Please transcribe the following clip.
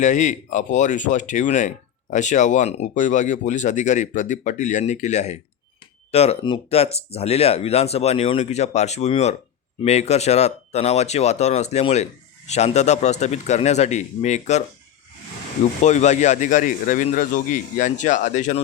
कुठल्याही अफवावर विश्वास ठेवू नये, असे आवाहन उपविभागीय पोलीस अधिकारी प्रदीप पाटील यांनी केले आहे. तर नुकत्याच झालेल्या विधानसभा निवडणुकीच्या पार्श्वभूमीवर मेहकर शहरात तणावाचे वातावरण असल्यामुळे शांतता प्रस्थापित करण्यासाठी मेहकर उपविभागीय अधिकारी रवींद्र जोगी यांच्या आदेशानुसार.